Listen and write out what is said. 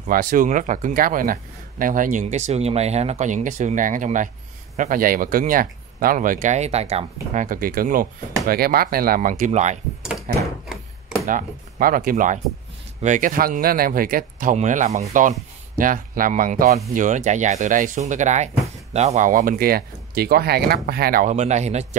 Và xương rất là cứng cáp đây nè. Đang thấy những cái xương trong đây ha, nó có những cái xương đang ở trong đây, rất là dày và cứng nha. Đó là về cái tay cầm ha, cực kỳ cứng luôn. Về cái bát này là bằng kim loại đó, bát là kim loại. Về cái thân đó anh em thì cái thùng này nó làm bằng tôn nha, làm bằng tôn, vừa nó chạy dài từ đây xuống tới cái đáy đó vào qua bên kia, chỉ có hai cái nắp hai đầu ở bên đây thì nó.